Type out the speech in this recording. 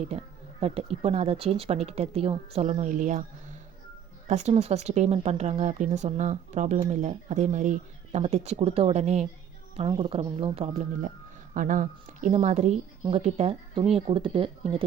But இப்போ நான் அதை சேஞ்ச் பண்ணிக்கிட்டதையும் சொல்லணும் இல்லையா? Customers first payment பண்ணுறாங்க அப்படின்னு சொன்னால் ப்ராப்ளம் இல்லை. அதே மாதிரி நம்ம தைச்சி கொடுத்த உடனே பணம் கொடுக்குறவங்களும் ப்ராப்ளம் இல்லை. ஆனால் இந்த மாதிரி உங்ககிட்ட துணியை கொடுத்துட்டு நீங்கள்.